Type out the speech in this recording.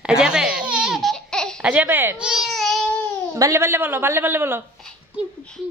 Jaber, Jaber, बल्ले बल्ले बोलो, बल्ले बल्ले बोलो।